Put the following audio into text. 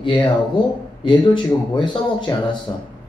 얘하고 얘도 지금 뭐에 써먹지 않았어.